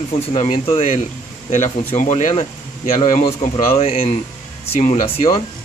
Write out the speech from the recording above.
El funcionamiento de la función booleana ya lo hemos comprobado en simulación.